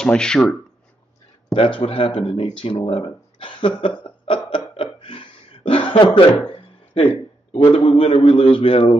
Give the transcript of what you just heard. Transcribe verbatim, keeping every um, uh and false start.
My shirt. That's what happened in eighteen eleven. All right. Hey, whether we win or we lose, we had a little